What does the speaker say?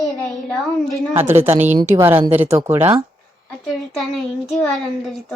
రైలో ఉండెను. అతడు తన ఇంటి వారందరితో కూడా అతడు తన ఇంటి వారందరితో.